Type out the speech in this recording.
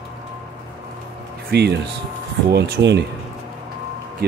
Ephesians 4:20.